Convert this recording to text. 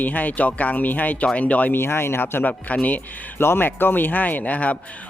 มีให้จอกลางมีให้จอ Android มีให้นะครับสำหรับคันนี้ล้อแม็กก็มีให้นะครับ